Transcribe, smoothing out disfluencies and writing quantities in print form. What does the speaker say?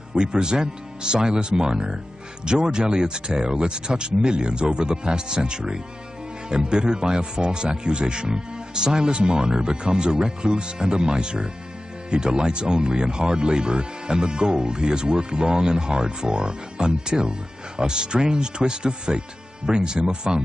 We present Silas Marner, George Eliot's tale that's touched millions over the past century. Embittered by a false accusation, Silas Marner becomes a recluse and a miser. He delights only in hard labor and the gold he has worked long and hard for, until a strange twist of fate brings him a foundling.